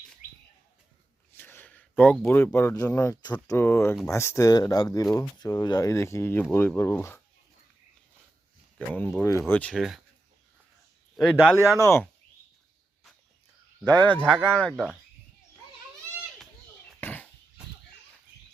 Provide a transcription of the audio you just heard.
টক বড়ই পাড়ার জন্য এক ছোট্ট এক ভাসতে ডাক দিল। চলো যাই দেখি যে বড়ই পারবো, কেমন বড়ই হয়েছে। এই ডালি আনো, ডালি না, ঝাঁকা আনো একটা।